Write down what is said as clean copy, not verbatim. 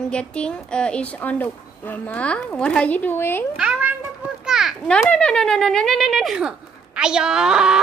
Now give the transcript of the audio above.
Getting is on the Mama, what are you doing? I want to buka. No, no, no, no, no, no, no, no, no, no, no. Ayo.